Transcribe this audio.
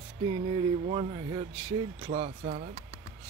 1581, I had shade cloth on it.